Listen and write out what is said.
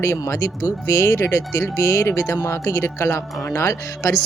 மதிப்பு வேறிடத்தில் வேறு விதமாக இருக்கலாம். ஆனால்.